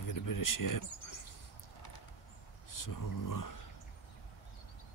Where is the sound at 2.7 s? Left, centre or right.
Left.